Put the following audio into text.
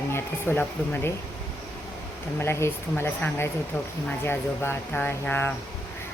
मी आता सोलापूरमध्ये. तर मला हेच तुम्हाला सांगायचं होतं की माझे आजोबा आता ह्या.